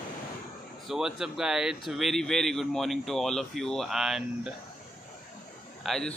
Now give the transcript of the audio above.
So what's up guys, it's a very very good morning to all of you, and I just